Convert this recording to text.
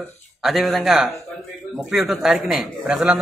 అదేవిధంగా 31వ తారీఖునే ప్రజలందరూ.